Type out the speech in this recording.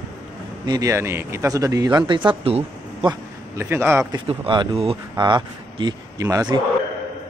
Ini dia nih, kita sudah di lantai 1. Wah, liftnya nggak aktif tuh. Aduh, gimana sih?